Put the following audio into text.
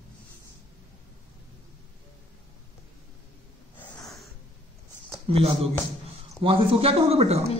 मिला दोगे। वहां से इसको क्या करोगे बेटा?